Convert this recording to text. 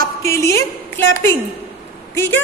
आपके लिए क्लैपिंग, ठीक है।